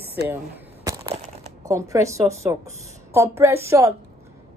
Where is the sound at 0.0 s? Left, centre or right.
Centre.